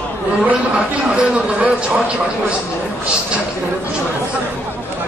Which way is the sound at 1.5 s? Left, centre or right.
Centre.